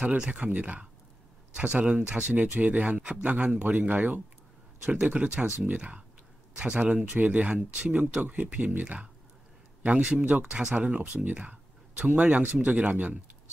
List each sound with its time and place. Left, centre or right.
0.0 s speech: right
4.8 s speech: right